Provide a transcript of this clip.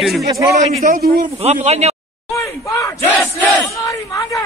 Justice!